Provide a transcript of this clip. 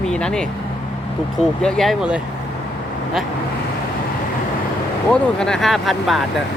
มีนะนี่ ถูกๆเยอะแยะหมดเลย นะ โอ้นู่นขนาด5,000 บาทน่ะ